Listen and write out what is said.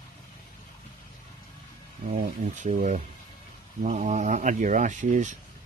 Into a mat like that. Add your ashes.